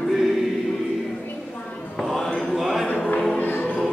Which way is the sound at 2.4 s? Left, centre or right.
Centre.